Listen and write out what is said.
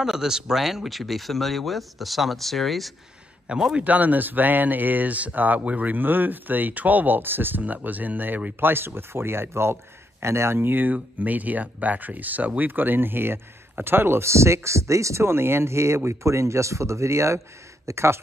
Under this brand, which you'd be familiar with, the Summit Series. And what we've done in this van is we removed the 12 volt system that was in there, replaced it with 48 volt and our new Meteor batteries. So we've got in here a total of 6. These two on the end here we put in just for the video. The customer